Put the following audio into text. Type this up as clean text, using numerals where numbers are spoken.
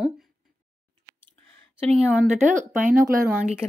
So நீங்கள் வந்துட்டு binocular வாங்கிக்கிற.